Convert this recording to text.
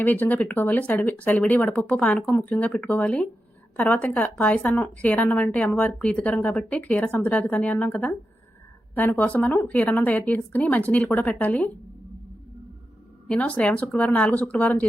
నైవేద్యంగా పెట్టుకోవాలి. సలివిడి, వడపప్పు, పానకం ముఖ్యంగా పెట్టుకోవాలి. తర్వాత ఇంకా పాయసాన్నం, క్షీరాన్నం అంటే అమ్మవారికి ప్రీతికరం కాబట్టి క్షీర సముద్రాధిపతి అన్నాం కదా, దానికోసం మనం క్షీరాన్నం తయారు చేసుకుని మంచినీళ్ళు కూడా పెట్టాలి. నేను శ్రావణ శుక్రవారం 4 శుక్రవారం.